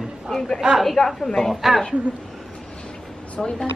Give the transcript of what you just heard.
You got it from me. Oh. Sorted then.